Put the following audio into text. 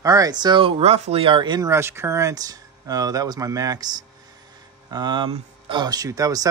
All right, so roughly our inrush current, oh, that was my max. Oh shoot, that was